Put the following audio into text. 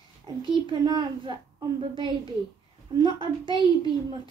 And keep an eye on the baby. I'm not a baby,